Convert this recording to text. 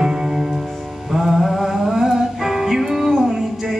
But you only